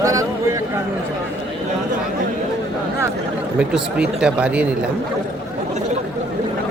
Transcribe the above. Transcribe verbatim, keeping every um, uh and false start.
আমি একটু স্পিডটা বাড়িয়ে নিলাম।